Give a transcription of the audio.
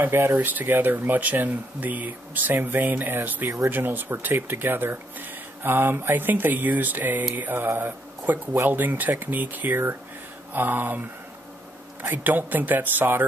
My batteries together much in the same vein as the originals were taped together. I think they used a quick welding technique here. I don't think that's solder.